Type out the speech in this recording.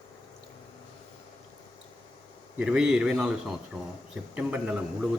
2024 సంవత్సరం సెప్టెంబర్ నెల 3వ.